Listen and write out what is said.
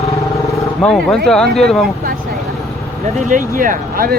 મામુ ભણતર આંધી તો મામુ. નથી લઈ ગયા આવે.